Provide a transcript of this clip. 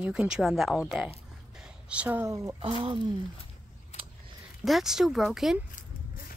You can chew on that all day. So, that's still broken.